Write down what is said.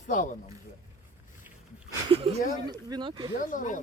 Обставинам вже. Є народ.